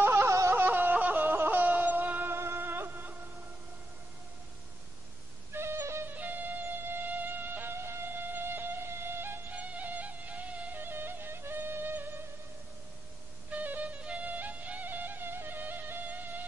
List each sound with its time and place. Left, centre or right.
0.0 s a sound: right
0.6 s a sound: right
5.5 s wheeze: right
6.1 s music: right
9.6 s music: right
13.5 s music: right